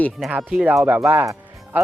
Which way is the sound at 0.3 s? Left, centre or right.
Centre.